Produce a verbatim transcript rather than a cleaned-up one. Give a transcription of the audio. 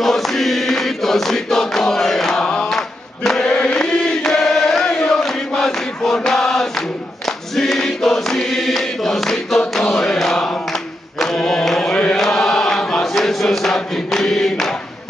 Ζήτω, ζήτω το ΕΑΜ. Νέοι γέοι όλοι μαζί φωνάζουν, ζήτω, ζήτω, ζήτω το ΕΑΜ. Το ΕΑΜ μας έσωσε απ' την πείνα.